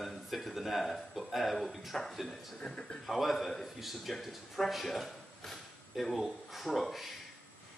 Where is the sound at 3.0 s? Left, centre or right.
Centre.